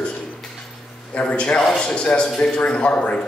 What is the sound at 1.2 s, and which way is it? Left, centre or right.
A man's voice, left.